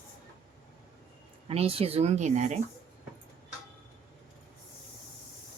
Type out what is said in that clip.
आणि शिजवून घेणार आहे.